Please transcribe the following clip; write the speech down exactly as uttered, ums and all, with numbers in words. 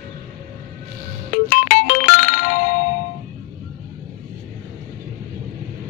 (no speech)